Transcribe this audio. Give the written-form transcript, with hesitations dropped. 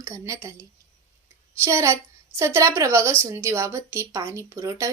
करण्यात आले. शहरात 17 प्रभाग असून दिवाबत्ती, पाणी पुरवठा.